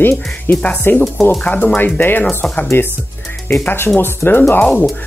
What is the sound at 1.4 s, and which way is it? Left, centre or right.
Speech, left.